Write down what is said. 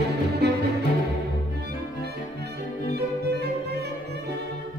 (no speech)